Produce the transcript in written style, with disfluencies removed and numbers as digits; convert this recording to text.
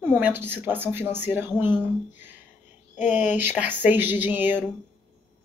Um momento de situação financeira ruim, escassez de dinheiro.